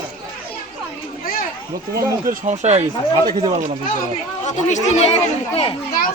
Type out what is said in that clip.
তোমার মুখের সমস্যা হয়ে গেছে, হাতে খেতে পারবো না তুমি। অত মিষ্টি নিয়ে।